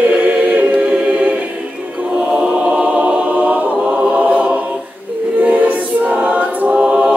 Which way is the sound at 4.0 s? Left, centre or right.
Right.